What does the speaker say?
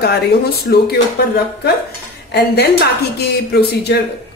पका रही हूँ स्लो के ऊपर रखकर, एंड then बाकी के प्रोसीजर।